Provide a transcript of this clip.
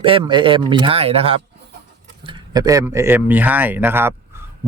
FM AM มีให้นะครับ FM AM มีให้นะครับ